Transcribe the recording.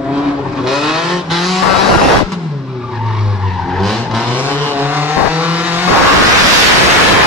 (no speech)